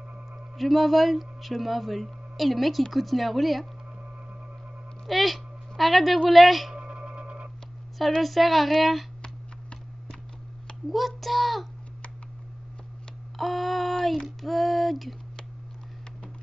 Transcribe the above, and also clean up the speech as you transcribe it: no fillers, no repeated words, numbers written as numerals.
Je m'envole, je m'envole. Et le mec, il continue à rouler, hein. Eh, arrête de rouler. Ça ne sert à rien. What the? Oh, il bug.